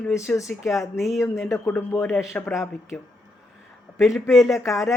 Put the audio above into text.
വിശ്വസിക്കുക, നീയും നിന്റെ കുടുംബവും രക്ഷ പ്രാപിക്കും. ഫിലിപ്പിയിലെ.